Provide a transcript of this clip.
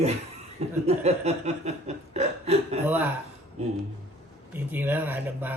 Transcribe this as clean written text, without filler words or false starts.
เพราะว่า อืม จริงๆแล้วอาตมา